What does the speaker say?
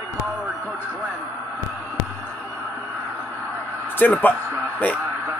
Still a puck. Man.